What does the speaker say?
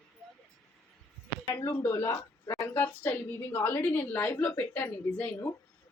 Handloom డోలా, రంగాత్ style weaving. Already నేను లైవ్లో పెట్టాను ఈ డిజైన్.